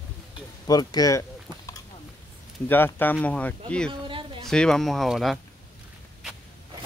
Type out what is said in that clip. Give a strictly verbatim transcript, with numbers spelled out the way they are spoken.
Porque ya estamos aquí. Vamos a orar, sí, vamos a orar.